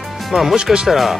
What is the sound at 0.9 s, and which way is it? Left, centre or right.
Speech, centre.